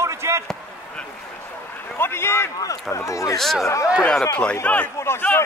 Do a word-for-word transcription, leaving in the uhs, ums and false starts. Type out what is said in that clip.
And the ball is uh, put out of play by